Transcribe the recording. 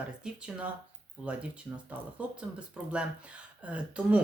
Зараз дівчина, була дівчина, стала хлопцем без проблем. Тому.